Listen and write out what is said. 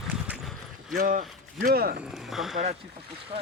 Я. Там вперед чуть попускай.